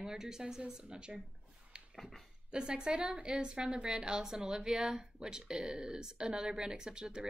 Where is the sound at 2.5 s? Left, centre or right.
Centre.